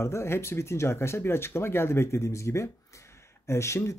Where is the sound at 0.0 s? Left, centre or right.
Left.